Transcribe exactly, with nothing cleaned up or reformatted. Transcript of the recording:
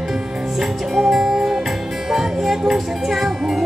星期五，枫叶故乡跳舞。